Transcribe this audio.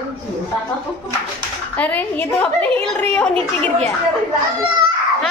अरे ये तो अपने हिल रही है, वो नीचे गिर गया।